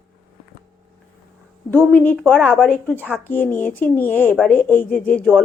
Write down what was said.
2 minute পর আবার একটু ঝাঁকিয়ে নিয়েছি, নিয়ে এবারে এই যে জল।